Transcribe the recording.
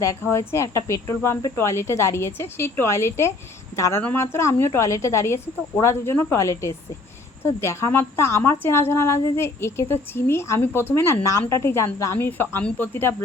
দেখা হয়েছে একটা পেট্রোল পাম্পে টয়লেটে দাঁড়িয়েছে। সেই টয়লেটে দাঁড়ানো মাত্র আমিও টয়লেটে দাঁড়িয়েছি, তো ওরা দুজনও টয়লেটে এসছে। তো দেখা মাত্র আমার চেনা চেনা লাগছে যে একে তো চিনি। আমি প্রথমে না নামটা ঠিক জানতাম না। আমি প্রতিটা।